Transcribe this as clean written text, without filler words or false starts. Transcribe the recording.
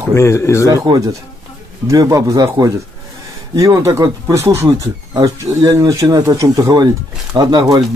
Заходят. Две бабы заходят. И он так вот прислушивается, а я не начинаю о чем-то говорить. Одна говорит,